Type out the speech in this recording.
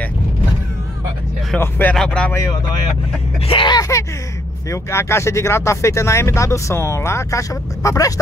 Ó, fera brava aí, ó. A caixa de grau tá feita na MW Som. Lá a caixa pra prestar.